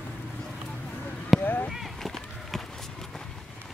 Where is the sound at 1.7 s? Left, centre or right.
Centre.